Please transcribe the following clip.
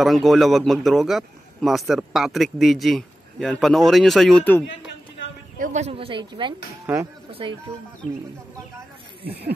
Saranggola, wag magdroga. Master Patrick DG. Yan, panoorin nyo sa YouTube. Yung mo ba sa YouTube yan? Ha? Pa sa YouTube.